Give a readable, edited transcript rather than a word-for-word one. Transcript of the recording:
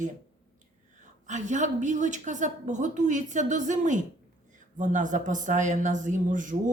А як білочка готується до зими? Вона запасає на зиму.